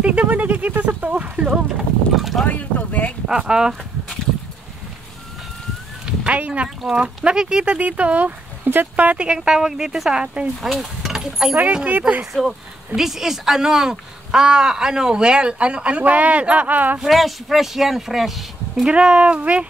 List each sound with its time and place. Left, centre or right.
0.0 s speech: right
2.4 s boat: left
3.3 s speech: centre
6.0 s a sound: centre
6.8 s speech: centre
10.6 s speech: centre
11.5 s speech: right
12.3 s speech: centre; by 17.0 s right
17.0 s speech: centre
18.9 s speech: centre